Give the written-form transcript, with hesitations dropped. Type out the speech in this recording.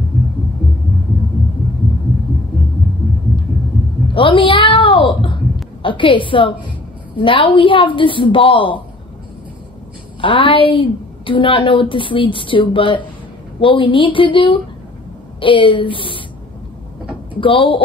Let me out! Okay, so now we have this ball. I do not know what this leads to, but what we need to do is go.